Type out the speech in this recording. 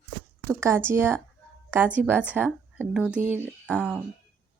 তো কাজীবাছা নদীর।